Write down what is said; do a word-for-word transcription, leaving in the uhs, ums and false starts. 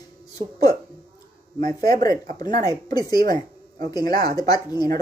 Super, my favourite அப்படின்னா நான் எப்படி செய்வேன், ஓகேங்களா? அது பார்த்துக்கிங்க. என்னோட.